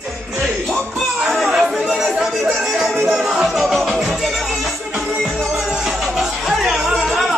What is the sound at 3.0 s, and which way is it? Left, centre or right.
Music, centre.